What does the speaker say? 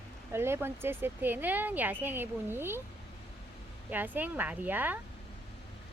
14번째 세트에는 야생 에보니, 야생 마리아,